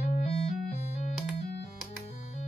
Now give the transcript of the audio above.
(no speech)